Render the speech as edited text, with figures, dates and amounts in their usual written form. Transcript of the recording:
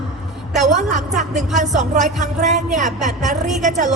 แต่ว่าหลังจาก 1,200 ครั้งแรกเนี่ย แบตเตอรี่ก็จะลด